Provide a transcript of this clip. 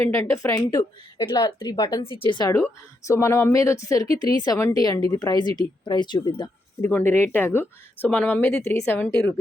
ఏంటంటే ఫ్రంట్ ఇట్లా 3 బటన్స్ ఇచ్చేసాడు. సో మనం అమ్మేది వచ్చేసరికి 370 అండి. ఇది ప్రైస్, ఇటీ ప్రైస్ చూపిద్దాం. ఇదిగోండి rate tag. So మనం అమ్మేది 370 రూపీస్.